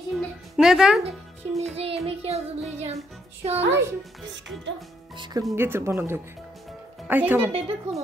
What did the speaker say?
Neden? Şimdi size yemek hazırlayacağım. Şu anda Fışkırdım. Fışkırdım, getir bana dök. Ay tamam. Hem de bebek olan.